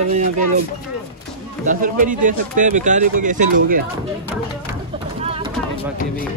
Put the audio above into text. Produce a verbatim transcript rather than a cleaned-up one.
यहाँ पे लोग दस रुपये नहीं दे सकते हैं भिखारी को, कैसे लोग हैं। और बाकी अभी।